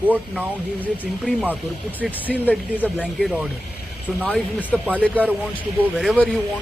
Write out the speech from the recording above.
Court now gives its imprimatur, puts its seal that it is a blanket order. So now if Mr. Palekar wants to go wherever he